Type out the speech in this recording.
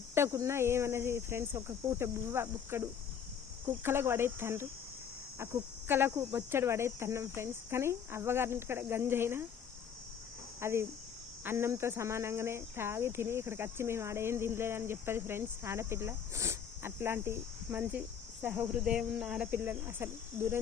పెట్టకున్నా ఏమన్నది ఫ్రెండ్స్, ఒక పూట బువ్వ బుక్కడు కుక్కలకు పడేస్తాండ్రు. ఆ కుక్కలకు బొచ్చడు పడేస్తున్నాం ఫ్రెండ్స్. కానీ అవ్వగారింటికాడ గంజైనా అది అన్నంతో సమానంగానే తాగి తిని ఇక్కడికి వచ్చి మేము ఆడేం తినలేదని చెప్పదు ఫ్రెండ్స్ ఆడపిల్ల. అట్లాంటి మంచి సహృదయం ఉన్న ఆడపిల్లను అసలు దూరం.